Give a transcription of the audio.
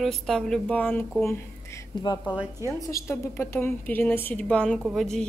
Ставлю банку. Два полотенца, чтобы потом переносить банку в одеяло.